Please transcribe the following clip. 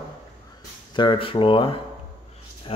Third floor.